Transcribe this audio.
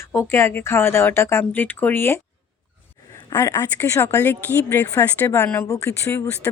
ওকে আগে খাওয়া দাওয়াটা কমপ্লিট করিয়ে। আর আজকে সকালে কি ব্রেকফাস্টে বানাবো কিছুই বুঝতে